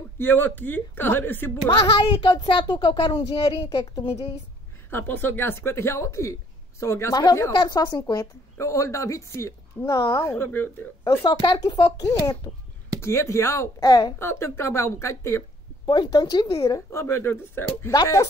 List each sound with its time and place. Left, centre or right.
0.2 s a woman's voice: left
1.9 s a child's voice: left
4.9 s speech: left
7.5 s speech: left
8.5 s speech: left
9.8 s a child's voice: left
10.1 s a woman's voice: left
11.1 s speech: left
13.0 s speech: left
13.8 s speech: left
14.1 s speech: left
15.8 s speech: left
16.5 s speech: left